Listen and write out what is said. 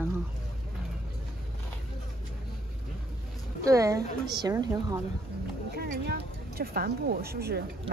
哈。对，型挺好的。你看人家这帆布是不是？